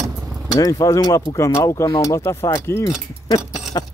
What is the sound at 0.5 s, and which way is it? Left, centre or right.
Speech, left.